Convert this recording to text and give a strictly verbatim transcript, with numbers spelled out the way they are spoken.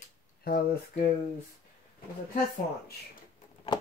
how this goes with a test launch.